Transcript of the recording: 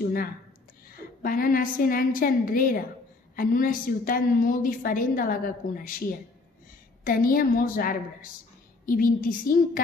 Van anar 100 anys enrere, en una ciutat molt diferent de la que coneixien. Tenia molts arbres i 25.